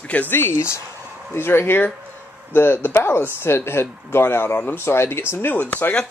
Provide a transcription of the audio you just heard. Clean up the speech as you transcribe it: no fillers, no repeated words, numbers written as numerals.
Because these right here, the ballast had gone out on them, so I had to get some new ones. So I got